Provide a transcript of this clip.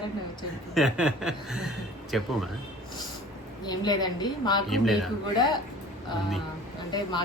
నువ్వు చెప్పు. చెప్పుమా. ఏం లేదండి, మాకు ఏం లేదా? మీకు కూడా ఉంది. అంటే మా.